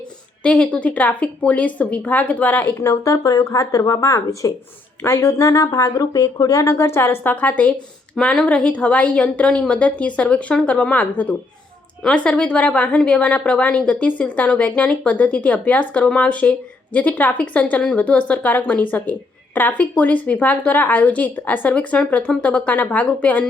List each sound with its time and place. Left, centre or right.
0.4 s a woman's voice: centre
2.7 s a woman's voice: left; by 23.5 s centre